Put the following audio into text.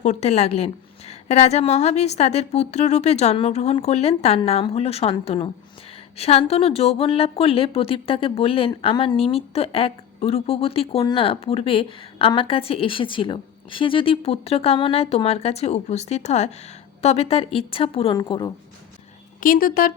করতে লাগলেন। রাজা মহাবীজ তাদের পুত্ররূপে জন্মগ্রহণ করলেন। তার নাম হলো শান্তনু। শান্তনু যৌবন লাভ করলে প্রদীপ্তাকে বললেন, আমার নিমিত্ত এক রূপবতী কন্যা পূর্বে আমার কাছে এসেছিল। সে যদি পুত্র কামনায় তোমার কাছে উপস্থিত হয় তবে তার ইচ্ছা পূরণ করো। কিন্তু তার